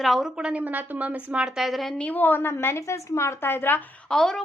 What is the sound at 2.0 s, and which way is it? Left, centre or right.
A woman's voice, left.